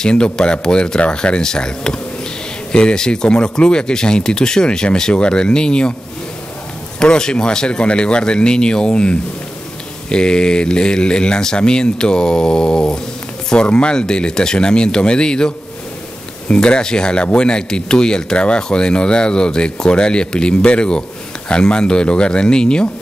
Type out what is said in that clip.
Haciendo para poder trabajar en Salto. Es decir, como los clubes, aquellas instituciones, llámese Hogar del Niño, próximos a hacer con el Hogar del Niño el lanzamiento formal del estacionamiento medido, gracias a la buena actitud y al trabajo denodado de Coralia Spilimbergo al mando del Hogar del Niño.